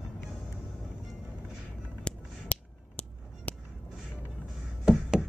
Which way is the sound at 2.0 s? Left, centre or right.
Left.